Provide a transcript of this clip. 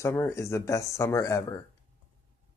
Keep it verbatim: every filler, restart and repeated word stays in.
Summer is the best summer ever.